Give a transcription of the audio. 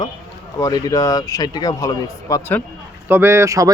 আবার এটিরা 60 টাকা ভালো মিক্স পাচ্ছেন। তবে সবাই।